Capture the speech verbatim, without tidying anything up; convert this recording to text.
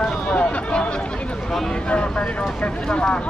お客様。